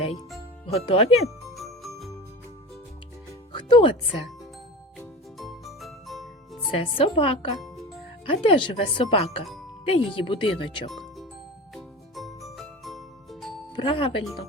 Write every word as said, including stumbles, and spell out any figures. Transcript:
Готові? Хто це? Це собака. А де живе собака? Де її будиночок? Правильно,